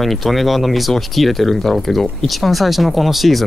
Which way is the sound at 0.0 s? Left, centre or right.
Centre.